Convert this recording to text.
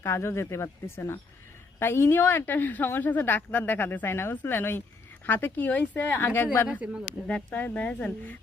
কাজও যেতে পারতেছে না। তাই ইনিও একটা সমস্যা আছে, ডাক্তার দেখাতে চায় না, বুঝলেন? ওই হাতে কি হয়েছে আগে একবার ডাক্তার দেখাচ্ছেন।